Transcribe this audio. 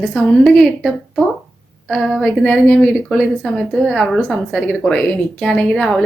Sound കേട്ടപ്പോൾ വൈകുന്നേരം ഞാൻ വീഡിയോ കോൾ ചെയ്ത സമയത്ത് അവളോട് സംസാരിക്കുന്നത് കുറേ. എനിക്കാണെങ്കിൽ രാവിലെ.